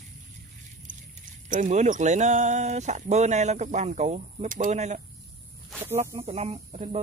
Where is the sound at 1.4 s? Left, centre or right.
Right.